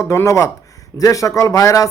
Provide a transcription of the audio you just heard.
ধন্যবাদ। যে সকল ভাইরা।